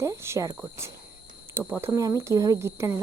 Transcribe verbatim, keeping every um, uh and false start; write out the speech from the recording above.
Share করছি। তো প্রথমে আমি কিভাবে গিটটা নিলাম।